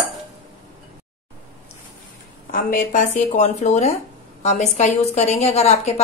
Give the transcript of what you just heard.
अब मेरे पास ये कॉर्नफ्लोर है, हम इसका यूज करेंगे। अगर आपके